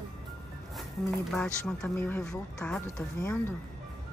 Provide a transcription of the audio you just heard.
O mini Batman tá meio revoltado, tá vendo?